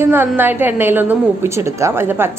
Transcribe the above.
ഇത് നന്നായിട്ട് എണ്ണയിലൊന്ന് മൂപ്പിച്ചെടുക്കാം. അതിന്റെ പച്ച